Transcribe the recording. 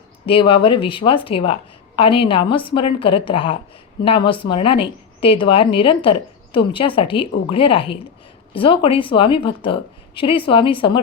देवावर विश्वास ठेवा आणि नामस्मरण करत राहा. नामस्मरणाने ते द्वार निरंतर तुमच्यासाठी उघडे राहील. जो कोणी स्वामी भक्त श्री स्वामी समर्थ.